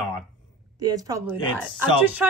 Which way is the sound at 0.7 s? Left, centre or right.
Centre.